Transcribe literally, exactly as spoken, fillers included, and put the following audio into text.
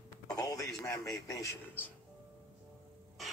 Of all these man-made nations.